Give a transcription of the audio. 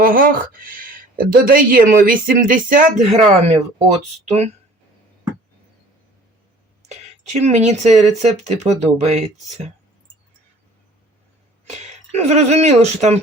Вагах додаємо 80 грамів оцту. Чим мені цей рецепт і подобається. Ну, зрозуміло, що там.